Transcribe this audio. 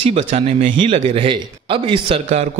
बचाने में ही लगे रहे। अब इस सरकार को।